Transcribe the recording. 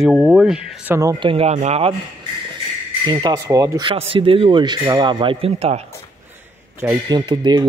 Hoje, se eu não estou enganado, pinta as rodas e o chassi dele hoje. Vai lá, vai pintar. Que aí pinta o dele.